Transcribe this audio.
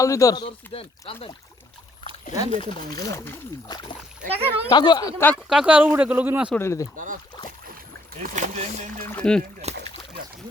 ধর। কাকু কাকু কাকু আর উপরে লগিন মাছ উঠে নিতে। হুম।